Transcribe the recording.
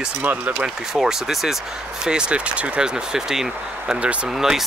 Model that went before. So this is facelift 2015, and there's some nice